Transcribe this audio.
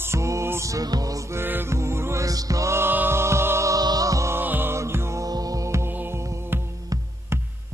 Sus senos de duro estaño.